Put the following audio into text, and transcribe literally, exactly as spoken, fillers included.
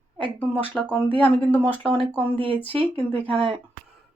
একদম মশলা কম দিয়ে। আমি কিন্তু মশলা অনেক কম দিয়েছি, কিন্তু এখানে।